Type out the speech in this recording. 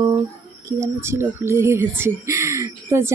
কি যেন ছিল ভুলে গেছি। তো।